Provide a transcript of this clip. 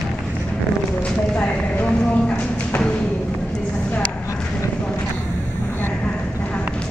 ดูใช้ใจไปร่วมกับที่ดิฉันจะอ่านเป็นตัวแทนในการอ่านนะคะ